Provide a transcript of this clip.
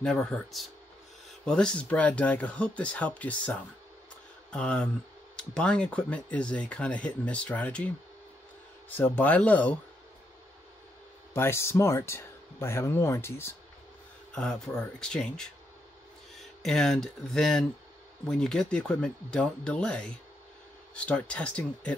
Never hurts. Well, this is Brad Dyck. I hope this helped you some. Buying equipment is a kind of hit and miss strategy. So buy low, buy smart by having warranties for our exchange. And then when you get the equipment, don't delay. Start testing it.